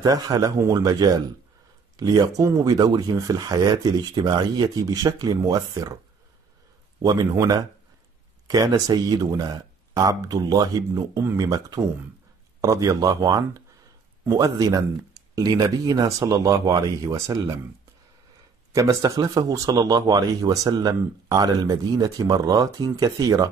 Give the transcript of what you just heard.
أتاح لهم المجال ليقوموا بدورهم في الحياة الاجتماعية بشكل مؤثر. ومن هنا كان سيدنا عبد الله بن أم مكتوم رضي الله عنه مؤذنا لنبينا صلى الله عليه وسلم، كما استخلفه صلى الله عليه وسلم على المدينة مرات كثيرة.